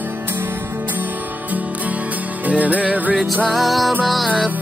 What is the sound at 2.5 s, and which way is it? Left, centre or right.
Music, right.